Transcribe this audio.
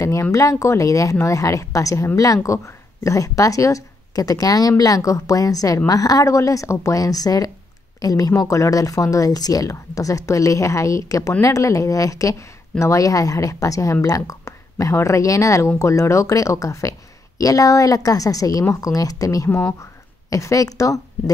Tenía en blanco. La idea es no dejar espacios en blanco. Los espacios que te quedan en blanco pueden ser más árboles o pueden ser el mismo color del fondo del cielo. Entonces tú eliges ahí qué ponerle. La idea es que no vayas a dejar espacios en blanco. Mejor rellena de algún color ocre o café. Y al lado de la casa seguimos con este mismo efecto.